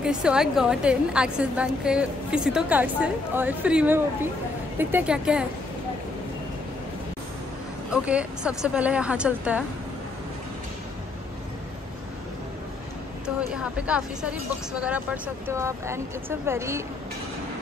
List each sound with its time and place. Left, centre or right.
0.0 s a woman's voice: centre
7.9 s a woman's voice: centre
13.5 s a woman's voice: centre